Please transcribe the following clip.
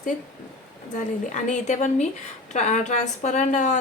झालेली. आणि इथे पण मी ट्रान्सपरंट.